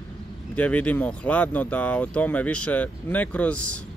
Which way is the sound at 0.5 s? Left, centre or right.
Centre.